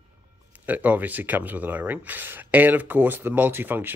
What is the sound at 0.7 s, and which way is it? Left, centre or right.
Speech, right.